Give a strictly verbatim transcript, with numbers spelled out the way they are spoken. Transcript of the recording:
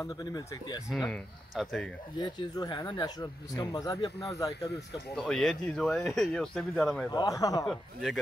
पे नहीं मिल सकती ऐसी ना। हम्म ऐसे ही है। ये चीज़ जो है ना नेचुरल, इसका मज़ा भी अपना, जायका भी उसका बहुत। तो ये चीज़ जो है ये उससे भी ज़्यादा मज़ेदार है। ये।